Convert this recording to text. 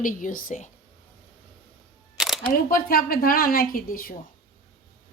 ગયું છે. અને ઉપરથી આપણે ધાણા નાખી દઈશું.